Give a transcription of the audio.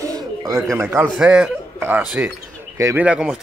A ver que me calce. Así. Que mira cómo está.